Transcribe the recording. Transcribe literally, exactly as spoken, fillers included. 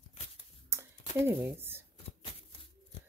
Anyways.